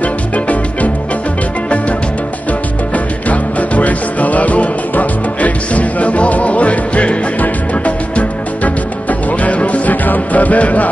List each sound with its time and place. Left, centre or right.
3.3 s music: left